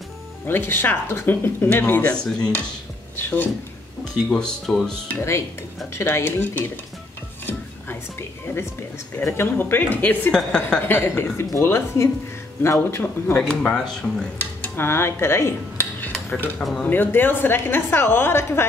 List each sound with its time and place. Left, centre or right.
0.5 s a woman's voice: left
3.2 s a woman's voice: left
4.0 s speech: centre
5.9 s speech: left
7.4 s music: left
9.2 s a woman's voice: left
10.3 s speech: centre
10.9 s a woman's voice: left
13.4 s speech: centre
14.4 s a woman's voice: left